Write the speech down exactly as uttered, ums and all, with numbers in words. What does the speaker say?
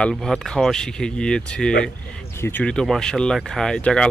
ডাল ভাত খাওয়া শিখে গিয়েছে, খিচুড়ি তো মাশাআল্লাহ খায়। যাক।